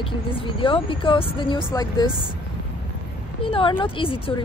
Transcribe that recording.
Making this video because the news like this, you know, are not easy to